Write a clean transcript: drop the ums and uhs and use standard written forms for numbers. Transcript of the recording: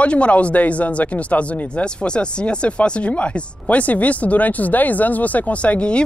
Pode morar os 10 anos aqui nos Estados Unidos, né? Se fosse assim, ia ser fácil demais. Com esse visto, durante os 10 anos você consegue ir